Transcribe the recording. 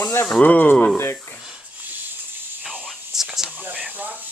One never touches my dick. No one. It's because I'm a pimp.